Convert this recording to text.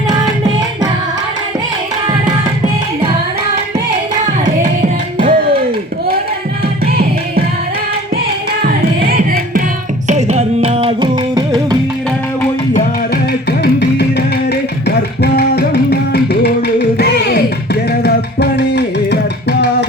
நானே நானே நானே நானே நானே நன்னா. ஓ நானே நானே நானே நன்னா. சைதர்நாகூரு வீர ஒய்யார கம்பீரரே நற்பாதம் நான் தோழுதேன் எனதப்பனே நற்பாதம்.